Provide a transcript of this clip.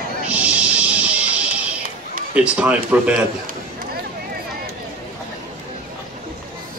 Shh. It's time for bed.